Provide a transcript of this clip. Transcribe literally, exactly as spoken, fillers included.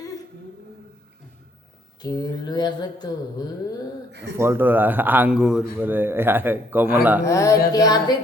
কি লইয়া যেত? ফল টল, আঙ্গুর বলে কমলা। এই টিয়া।